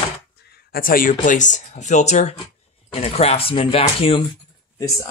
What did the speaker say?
That's how you replace a filter in a Craftsman vacuum. This